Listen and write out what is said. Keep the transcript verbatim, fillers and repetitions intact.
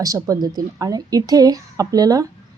अशा पद्धतीने. आणि इथे आपल्याला.